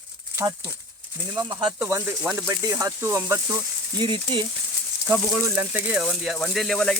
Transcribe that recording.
10, minimum 10, ಒಂದು ಬಡ್ಡಿ 10, 9 ಈ ರೀತಿ ಕಬ್ಬುಗಳು ಲೆಂತ್ಗೆ ಒಂದೇ ಲೆವೆಲ್ ಆಗಿ.